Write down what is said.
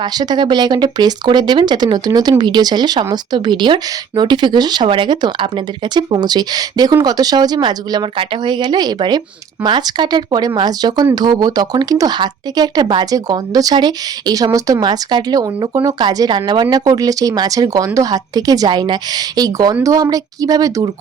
পাশে থাকা বেল আইকনটা প্রেস করে দেবেন, যাতে নতুন নতুন ভিডিও ছাড়লে সমস্ত ভিডিওর নোটিফিকেশন সবার আগে তো আপনাদের কাছে পৌঁছয়। দেখুন কত সহজে মাছগুলো আমার কাটা হয়ে গেল। এবারে মাছ কাটার পরে মাছ যখন ধোবো তখন কিন্তু হাত থেকে একটা বাজে গন্ধ ছাড়ে। এই সমস্ত মাছ কাটলে অন্য কোনো কাজে রান্নাবান্না করলে সেই মাছের গন্ধ হাত থেকে যায় না। এই গন্ধ আমরা কিভাবে দূর